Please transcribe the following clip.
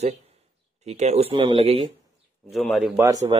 से, ठीक है, उसमें हमें लगेगी जो हमारी बाहर से।